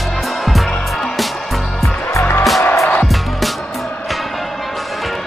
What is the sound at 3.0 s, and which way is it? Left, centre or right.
Music, centre.